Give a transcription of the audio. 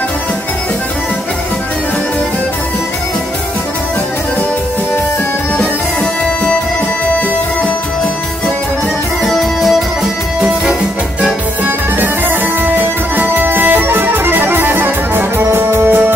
(no speech)